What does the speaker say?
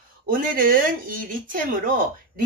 오늘은 이 리챔으로.